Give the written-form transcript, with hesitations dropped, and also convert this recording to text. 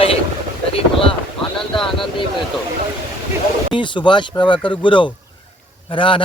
आहे तरी मला आनंद आनंदही मिळतो. मी सुभाष प्रभाकर गुरव, राहणार.